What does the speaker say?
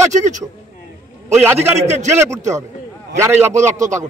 আছে কিছু? ওই আধিকারিকদের জেলে পড়তে হবে যারা এই অপদার্থতা।